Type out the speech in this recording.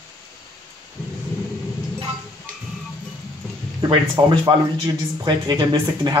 Übrigens, warum ich Waluigi in diesem Projekt regelmäßig den